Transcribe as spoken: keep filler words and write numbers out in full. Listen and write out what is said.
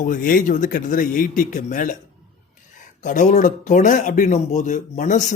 அவங்களுக்கு ஏஜ் வந்து கிட்டத்தட்ட எயிட்டிக்கு மேலே. கடவுளோட துணை அப்படின்னும் போது மனசு.